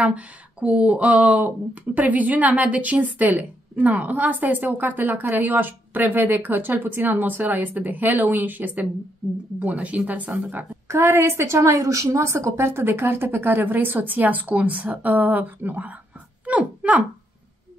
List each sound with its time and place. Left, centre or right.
0.0 s speech: right
10.9 s a woman's voice: right
16.4 s a sound: right